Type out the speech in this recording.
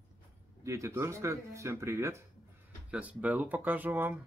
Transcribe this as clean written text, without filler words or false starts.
Дети тоже скажут всем привет. Сейчас Беллу покажу вам.